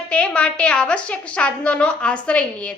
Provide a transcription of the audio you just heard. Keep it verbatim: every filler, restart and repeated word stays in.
તે માટે આવશ્યક સાધનોનો આશ્રય લે.